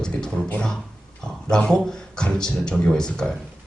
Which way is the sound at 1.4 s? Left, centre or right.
Centre.